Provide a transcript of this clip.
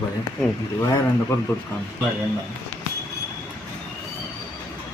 Wire ಅಂಡ ಕೊರ್ದು.